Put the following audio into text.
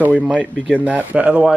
So we might begin that, but otherwise,